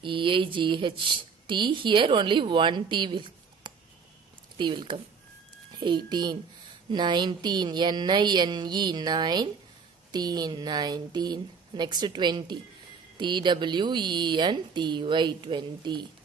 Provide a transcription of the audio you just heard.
E-I-G-H T. Here only one T will come. 18, 19, N-I-N-E 9, T, 19. Next 20, T-W-E-N-T-Y 20.